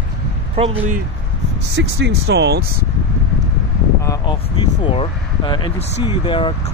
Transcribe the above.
Probably 16 stalls of V4, and you see there are